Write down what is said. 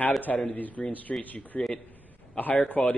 Habitat into these green streets, you create a higher quality.